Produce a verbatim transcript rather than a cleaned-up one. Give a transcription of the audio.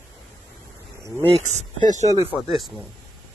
Make specially for this, man.